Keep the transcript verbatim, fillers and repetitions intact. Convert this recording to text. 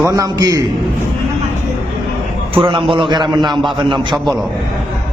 তোমার নাম কি? পুরো নাম বলো, গ্রামের নাম, বাপের নাম সব বলো।